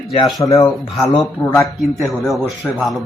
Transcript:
যে আসলে ভালো প্রোডাক্ট কিনতে হলে অবশ্যই ভালো।